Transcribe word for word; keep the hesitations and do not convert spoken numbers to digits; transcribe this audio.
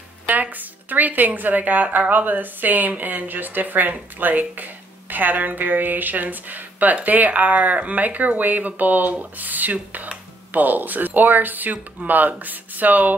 Next three things that I got are all the same in just different like pattern variations, but they are microwavable soup bowls or soup mugs. So